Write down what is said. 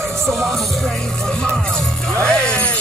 So I'ma rain for mine.